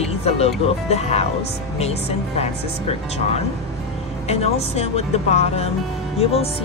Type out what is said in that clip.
The logo of the house, Maison Francis Kurkdjian. And also at the bottom, you will see